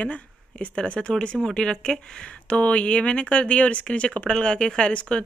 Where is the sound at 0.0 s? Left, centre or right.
Left.